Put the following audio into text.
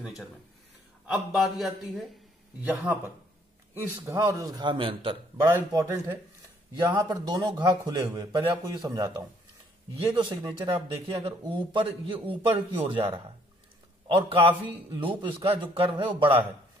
Signature में। अब बात ये आती है यहां पर इस घा और इस घा में अंतर बड़ा इंपॉर्टेंट है। यहां पर दोनों घा खुले हुए, पहले आपको ये समझाता हूं। ये जो सिग्नेचर आप देखिए, अगर ऊपर, ये ऊपर की ओर जा रहा है और काफी लूप इसका जो कर्व है वो बड़ा है।